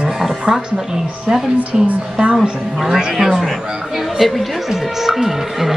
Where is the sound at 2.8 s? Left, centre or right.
Centre.